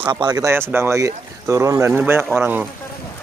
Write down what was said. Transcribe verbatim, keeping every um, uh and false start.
Kapal kita ya sedang lagi turun dan ini banyak orang.